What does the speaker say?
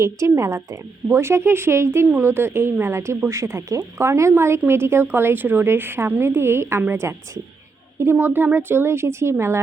একটি মেলাতে। বৈশাখের শেষ দিন মূলত এই মেলাটি বসে থাকে। কর্নেল মালিক মেডিকেল কলেজ রোডের সামনে দিয়েই আমরা যাচ্ছি। ইতিমধ্যে আমরা চলে এসেছি মেলার।